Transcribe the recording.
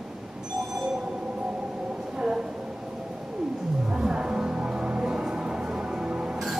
Hello.